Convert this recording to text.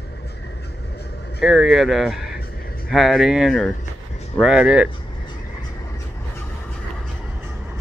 area to hide in or ride at.